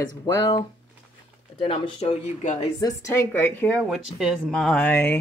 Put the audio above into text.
As well. But then I'm gonna show you guys this tank right here, which is my